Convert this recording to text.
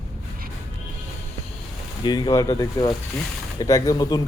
Green কালারটা দেখতে পাচ্ছি, এটা একদম নতুন।